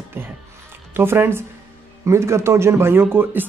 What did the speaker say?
सकते हैं। तो फ्रेंड्स, उम्मीद करता हूँ जिन भाइयों को इस